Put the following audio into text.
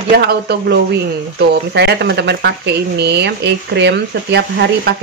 Dia auto glowing. Tuh, misalnya teman-teman pakai ini eye cream setiap hari pakai.